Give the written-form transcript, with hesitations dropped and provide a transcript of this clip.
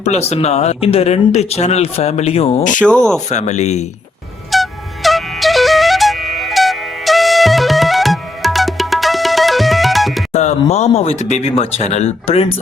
சிம்பிளா சொன்னா இந்த ரெண்டு சேனல் ஃபேமிலியும் show of family. Mama with Babyma channel, Prince.